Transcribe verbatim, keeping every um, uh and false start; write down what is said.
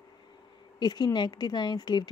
इसकी नेक design, sleeve.